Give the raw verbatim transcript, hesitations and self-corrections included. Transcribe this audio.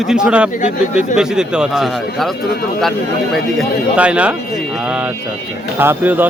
তিনশো টাকা বে- বে- বেশি দেখতে পাচ্ছি। হ্যাঁ, গারস্থ তো গাড়ি বাইরে গেছে। তাই না? আচ্ছা আচ্ছা। হ্যাঁ, প্রিয় দর্শক।